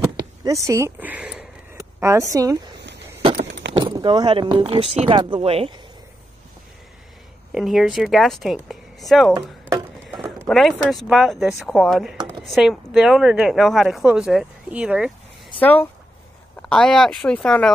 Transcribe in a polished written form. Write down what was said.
This seat, as seen, you can go ahead and move your seat out of the way. And here's your gas tank. So, when I first bought this quad, the owner didn't know how to close it either. So, I actually found out.